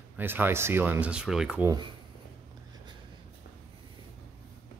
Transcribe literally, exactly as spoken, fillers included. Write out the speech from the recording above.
Nice high ceilings. That's really cool.